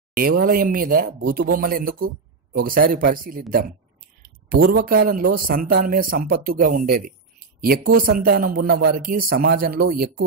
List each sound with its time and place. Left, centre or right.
0.1 s speech: right